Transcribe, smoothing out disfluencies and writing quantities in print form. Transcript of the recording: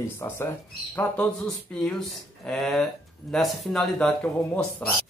Tá certo? Para todos os pios, nessa finalidade que eu vou mostrar.